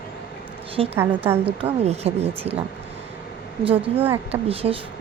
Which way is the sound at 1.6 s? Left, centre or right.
Right.